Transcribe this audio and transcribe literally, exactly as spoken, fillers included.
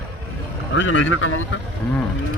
ওই জন্য এখানে টাঙাবো। হুম।